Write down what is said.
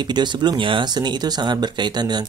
Di video sebelumnya, seni itu sangat berkaitan dengan